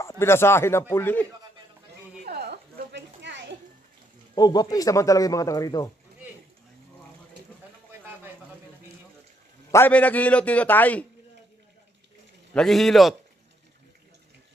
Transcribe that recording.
Pinasahin ng puli. Oo, gupings nga eh. Oh, gwapis naman talaga yung mga taga rito. Tay, may naghihilot dito, tay. Naghihilot.